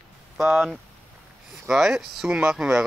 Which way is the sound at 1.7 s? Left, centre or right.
Centre.